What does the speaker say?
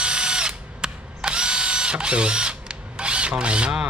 Cấp được. Con này nó.